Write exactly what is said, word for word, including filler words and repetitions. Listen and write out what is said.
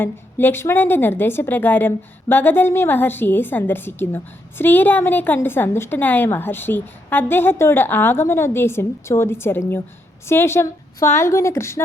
ലക്ഷ്മണന്റെ നിർദ്ദേശപ്രകാരം ഭഗദൽമി മഹർഷിയെ സന്ദർശിക്കുന്നു. ശ്രീരാമനെ കണ്ട് സന്തുഷ്ടനായ മഹർഷി അദ്ദേഹത്തോട് ആഗമനോദ്ദേശം ചോദിച്ചറിഞ്ഞു. ശേഷം ഫാൽഗുന കൃഷ്ണ.